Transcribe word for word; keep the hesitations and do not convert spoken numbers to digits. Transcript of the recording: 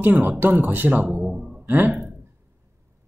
는 어떤 것이라고. 에?